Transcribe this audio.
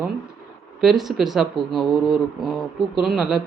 பெருசு பெருசாக பூக்குங்க. ஒரு ஒரு பூக்களும் நல்லா.